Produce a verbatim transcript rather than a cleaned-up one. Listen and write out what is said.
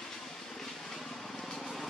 (no speech)